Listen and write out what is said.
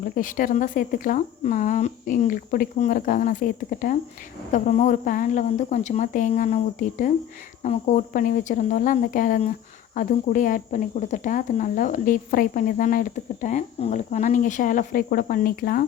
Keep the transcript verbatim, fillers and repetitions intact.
உங்களுக்கு இஷ்டம் இருந்தால் சேர்த்துக்கலாம். நான் எங்களுக்கு பிடிக்குங்கிறதுக்காக நான் சேர்த்துக்கிட்டேன். அதுக்கப்புறமா ஒரு பேனில் வந்து கொஞ்சமாக தேங்காய் எண்ணெய் ஊற்றிட்டு நம்ம கோட் பண்ணி வச்சுருந்தோம்ல அந்த கிழங்கு, அதுவும் கூட ஆட் பண்ணி கொடுத்துட்டேன். அது நல்லா டீப் ஃப்ரை பண்ணி தான் நான் எடுத்துக்கிட்டேன். உங்களுக்கு வேணால் நீங்கள் ஷாலோ ஃப்ரை கூட பண்ணிக்கலாம்.